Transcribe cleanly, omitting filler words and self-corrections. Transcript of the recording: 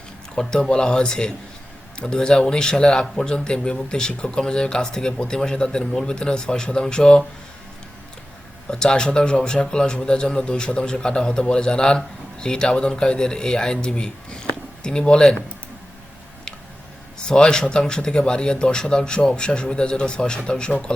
করতেও বলা হয়েছে। 2019 সালের আগ পর্যন্ত এমপিওভুক্ত শিক্ষক কর্মচারীর কাছ থেকে প্রতি মাসে তাদের মূল বেতনের 6%, 4% অবসর কল্যাণ সুবিধার জন্য 2% কাটা হতো বলে জানান রিট আবেদনকারীদের এই আইনজীবী। তিনি বলেন, 6% থেকে বাড়িয়ে 10%, অবসর সুবিধার জন্য 6%।